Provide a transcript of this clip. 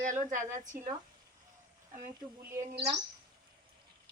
গেল যা যা ছিল, আমি একটু বুলিয়ে নিলাম।